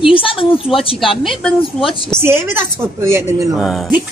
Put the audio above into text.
有啥本事做起个？没本事做起，谁会得钞票呀？那个咯，你。